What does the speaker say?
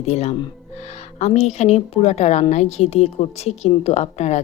দিলাম। আমি এখানে পুরাটা রান্নায় ঘি দিয়ে করছি, কিন্তু আপনারা